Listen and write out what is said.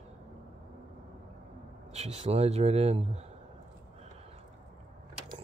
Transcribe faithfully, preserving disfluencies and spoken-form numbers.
She slides right in.